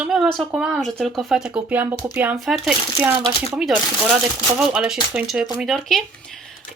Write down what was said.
W sumie Was okłamałam, że tylko fetę kupiłam, bo kupiłam fetę i kupiłam właśnie pomidorki, bo Radek kupował, ale się skończyły pomidorki.